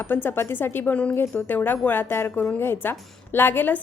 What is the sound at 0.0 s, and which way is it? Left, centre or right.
A woman's voice, left.